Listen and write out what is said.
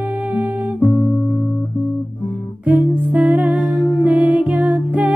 그 사랑 내 곁에.